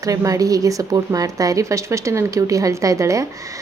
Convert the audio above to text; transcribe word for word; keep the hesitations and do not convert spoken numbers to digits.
Subscribe ಮಾಡಿ, ಹೀಗೆ support ಮಾಡ್ತಾಯಿರಿ. First ಫಸ್ಟೇ ನನ್ನ ಕ್ಯೂಟಿ ಅಳ್ತಾ ಇದ್ದಾಳೆ.